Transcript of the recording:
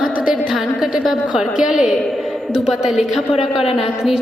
তোদের ধান কাটে বাপ ঘরকে আলে, দুপাতা লেখাপড়া করা নাতনির।